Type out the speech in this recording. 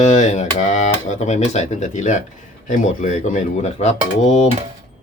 ยนะครับทำไมไม่ใส่ตั้งแต่ทีแรกให้หมดเลยก็ไม่รู้นะครับผม